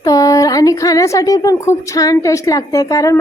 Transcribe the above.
तर आणि खाण्यासाठी पण खूप छान टेस्ट लागते, कारण.